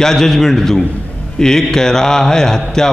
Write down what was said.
क्या जजमेंट दूं? एक कह रहा है हत्या।